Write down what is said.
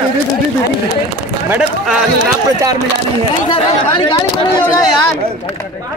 Madam, चुनाव प्रचार में जानी है। गाड़ी नहीं होगा यार।